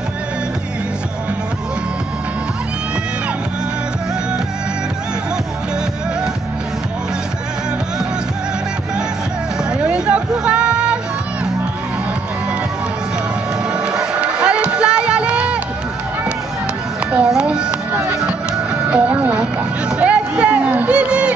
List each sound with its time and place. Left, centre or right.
9.7 s hubbub: centre
13.7 s music: centre
17.3 s music: centre
18.9 s music: right
20.0 s a sound: centre
20.9 s crowd: centre